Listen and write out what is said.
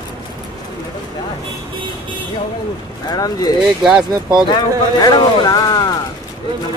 Madam जी एक glass में fog. Madam हाँ।